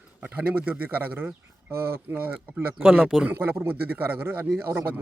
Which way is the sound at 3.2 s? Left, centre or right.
Right.